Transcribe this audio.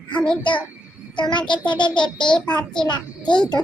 আমি তো তোমাকে ছেড়ে যেতেই পারছি না, যেহেতু।